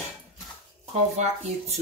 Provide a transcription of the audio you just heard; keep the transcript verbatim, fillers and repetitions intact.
Cover it.